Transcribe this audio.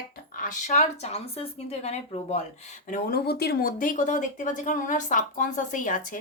আসার চান্সেস কিন্তু এখানে প্রবল, মানে অনুভূতির মধ্যেই কোথাও দেখতে পাচ্ছি, কারণ ওনার সাবকনসাসেই আছে।